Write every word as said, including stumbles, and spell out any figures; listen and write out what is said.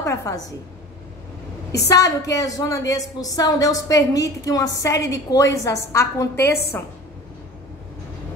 Para fazer. E sabe o que é zona de expulsão? Deus permite que uma série de coisas aconteçam.